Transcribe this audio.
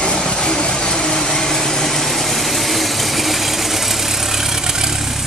(no speech)